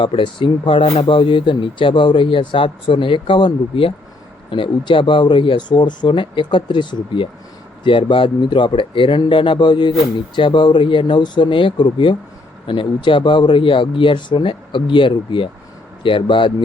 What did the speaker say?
આપણે સિંગફાળાના ભાવ જોઈએ તો નીચા ભાવ રહ્યા 751 રૂપિયા અને ઊંચા ભાવ રહ્યા 1631 રૂપિયા. ત્યારબાદ મિત્રો, આપણે એરંડાના ભાવ જોઈએ તો નીચા ભાવ રહ્યા 901 રૂપિયો અને ઊંચા ભાવ રહ્યા 1111 રૂપિયા. ત્યારબાદ.